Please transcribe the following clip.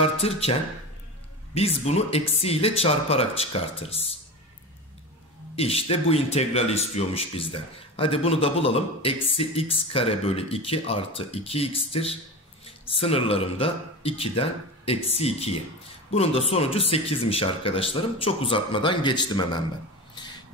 Çıkartırken biz bunu eksiyle çarparak çıkartırız. İşte bu integrali istiyormuş bizden. Hadi bunu da bulalım. Eksi x kare bölü 2 artı 2x'tir. Sınırlarım da 2'den eksi 2'ye. Bunun da sonucu 8'miş arkadaşlarım. Çok uzatmadan geçtim hemen ben.